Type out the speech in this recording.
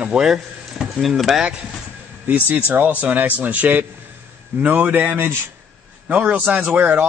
Of wear. And in the back, these seats are also in excellent shape. No damage, no real signs of wear at all.